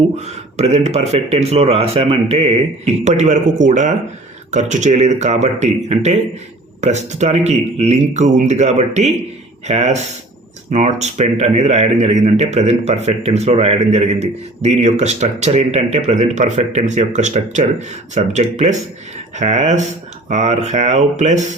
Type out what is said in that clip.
Present perfect టెన్స్లో రాసామంటే ఇప్పటి వరకు కూడా ఖర్చు చేయలేదు కాబట్టి, అంటే ప్రస్తుతానికి లింక్ ఉంది కాబట్టి has not spent అనేది రాయడం జరిగింది. అంటే ప్రజెంట్ పర్ఫెక్ట్ టెన్స్లో రాయడం జరిగింది. దీని యొక్క స్ట్రక్చర్ ఏంటంటే, present perfect tense యొక్క structure subject plus has or have plus.